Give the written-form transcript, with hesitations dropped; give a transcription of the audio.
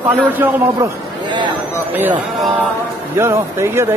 Followers nyo ako mga bro. Ayun o. Yun o. Thank you.